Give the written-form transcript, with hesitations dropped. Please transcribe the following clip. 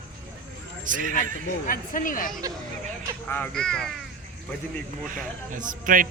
આજ શનિવાર. આ બેટા ભજનીક મોટા. સ્પ્રાઇટ.